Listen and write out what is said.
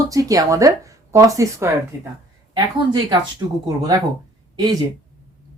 হচ্ছে কি আমাদের cos square theta. এখন যে কাজটুকু করব, দেখো এই যে।